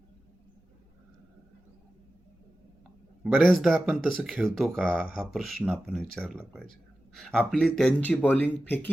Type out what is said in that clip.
बऱ्याचदा आपण तसं खेळतो का, हा प्रश्न आपण विचारला पाहिजे. आपली त्यांची बॉलिंग फेकी.